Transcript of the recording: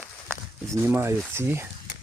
Знімаю ці.